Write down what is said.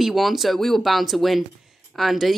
2v1, so we were bound to win. And